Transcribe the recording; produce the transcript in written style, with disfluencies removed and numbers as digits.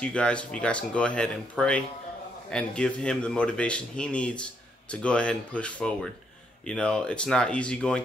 You guys, if you guys can go ahead and pray and give him the motivation he needs to go ahead and push forward. You know, it's not easy going